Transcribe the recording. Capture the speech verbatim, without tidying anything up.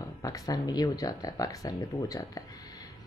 पाकिस्तान में ये हो जाता है, पाकिस्तान में वो हो जाता है।